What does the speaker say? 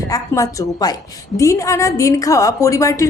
একমাত্র উপায়। দিন আনা দিন খাওয়া পরিবারটির।